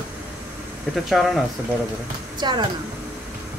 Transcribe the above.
এটা 4 আনা আছে বড় বড়। 4 আনা।